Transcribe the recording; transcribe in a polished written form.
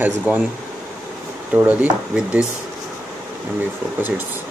Has gone totally with this. Let me focus. It's.